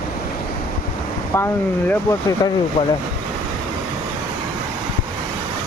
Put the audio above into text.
પાણીની લેબોરેટરી કરવી પડે.